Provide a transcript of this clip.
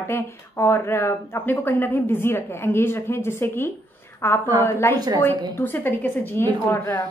और अपने को कहीं ना कहीं बिजी रखें, एंगेज रखें, जिससे कि आप लाइफ को एक दूसरे तरीके से जिएं और।